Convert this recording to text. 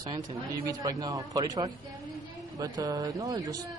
And a little bit right now Polytrack. But no, just.